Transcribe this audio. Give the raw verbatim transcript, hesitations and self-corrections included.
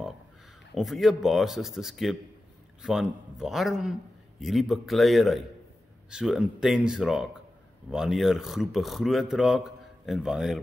Om vir u 'n basis te skep van waarom hierdie bekleierery so intens raak wanneer groepe groot raak en wanneer.